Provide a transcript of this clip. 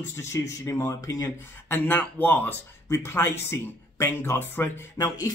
Substitution in my opinion, and that was replacing Ben Godfrey. Now, if